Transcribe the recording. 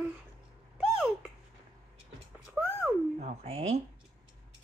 Big. From. Okay.